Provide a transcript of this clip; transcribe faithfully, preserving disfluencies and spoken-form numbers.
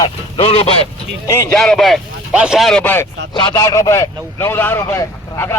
दोन रुपये, तीन चार रुपये, पाच सहा रुपये, सात आठ रुपये, नऊ दहा रुपये, अकरा.